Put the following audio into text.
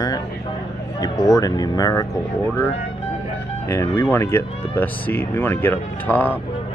You board in numerical order, and we want to get the best seat. We want to get up top.